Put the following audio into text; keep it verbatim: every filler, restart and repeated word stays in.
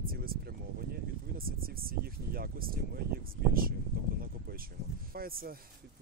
Цілеспрямовані. Відповідно, ці всі їхні якості ми їх збільшуємо, тобто накопичуємо.